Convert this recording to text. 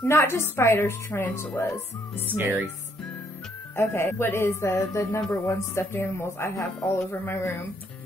Not just spiders, tarantulas. Scary. Okay, what is the number one stuffed animals I have all over my room?